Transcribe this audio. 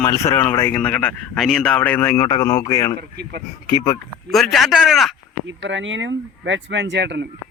മത്സരമാണ് ഇവിടെ ഇരിക്കുന്നത് കേട്ടോ. അനിയന്താ അവിടെ നിന്ന് ഇങ്ങോട്ടൊക്കെ നോക്കുകയാണ്. കീപ്പർ ഒരു ടാറ്റാ. കീപ്പർ അനിയനും ബാറ്റ്സ്മാൻ ചേട്ടനും.